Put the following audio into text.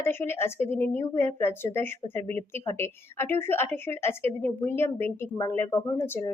সালে আজকের দিনে নিউ ইয়র্ক রাজ্য দাস প্রথার বিলুপ্তি ঘটে। 1828 সালে আজকের দিনে উইলিয়াম বেন্টিঙ্ক বাংলার গভর্নর জেনারেল।